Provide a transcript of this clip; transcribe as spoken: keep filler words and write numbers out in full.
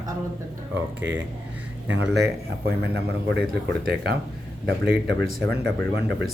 അറുപത്തെട്ട്. ഓക്കെ, ഞങ്ങളുടെ അപ്പോയിൻമെൻറ്റ് നമ്പറും കൂടെ ഇതിൽ കൊടുത്തേക്കാം, double eight double seven double one double.